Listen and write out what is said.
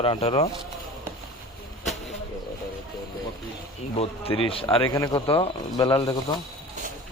18, 32। আর এখানে কত বেলাল দেখো তো?